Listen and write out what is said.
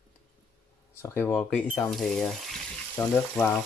Sau khi vo kỹ xong thì cho nước vào.